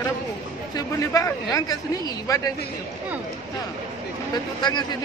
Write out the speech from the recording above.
Saya boleh bangun, angkat sendiri badan saya. Ha. Lepas tu tangan saya.